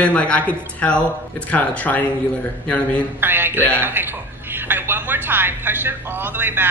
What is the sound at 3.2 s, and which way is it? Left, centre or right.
A woman's voice, right.